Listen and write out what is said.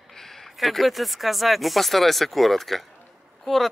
Как бы это сказать? Ну, постарайся коротко. Коротко.